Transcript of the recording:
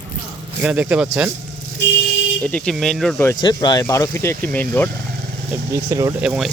এখানে দেখতে পাচ্ছেন এটি একটি মেইন রোড রয়েছে, প্রায় 12 ফিটের একটি মেইন রোড, ব্রিক্সের রোড। এবং